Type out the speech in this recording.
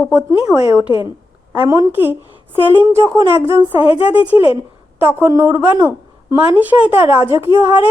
উপপত্নী হয়ে ওঠেন। এমনকি সেলিম যখন একজন শাহজাদে ছিলেন, তখন নুরবানু মানিসাই তার রাজকীয় হারে।